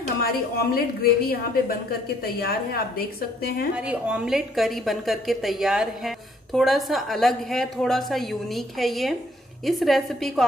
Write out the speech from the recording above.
हमारी omelette gravy यहाँ पे बन करके तैयार है, आप देख सकते हैं। हमारी ऑमलेट करी बन करके तैयार है। थोड़ा सा अलग है, थोड़ा सा यूनिक है ये। इस रेसिपी को।